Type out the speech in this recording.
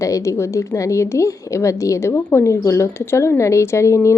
এদিক ওদিক নাড়িয়ে দিয়ে এবার দিয়ে দেবো পনিরগুলো। তো চলো নাড়িয়ে চাড়িয়ে নিলাম।